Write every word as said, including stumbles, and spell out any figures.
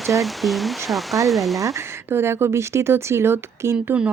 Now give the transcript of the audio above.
পূজার দিন সকালবেলা। তো দেখো বৃষ্টি তো ছিল, কিন্তু।